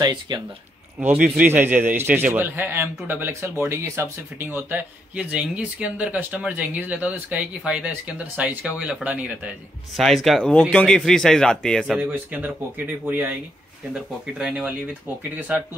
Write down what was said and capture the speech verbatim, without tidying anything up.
Size के अंदर। वो भी फ्री साइज है, स्ट्रेचेबल है, M to double X L body के हिसाब से फिटिंग होता है। ये जेंगिस के अंदर कस्टमर जेंगिस लेता है तो इसका एक ही फायदा है, इसके अंदर साइज का कोई लफड़ा नहीं रहता है जी। साइज का वो क्योंकि फ्री साइज आती है सब। देखो इसके अंदर पॉकेट भी पूरी आएगी, इसके अंदर पॉकेट रहने वाली है विथ पॉकेट के साथ।